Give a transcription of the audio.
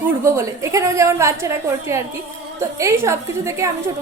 ঘুরবো বলে। এখানেও যেমন বাচ্চারা করছে আর কি। তো এই সব কিছু থেকে আমি ছোটো।